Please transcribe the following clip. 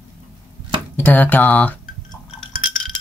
いただきます。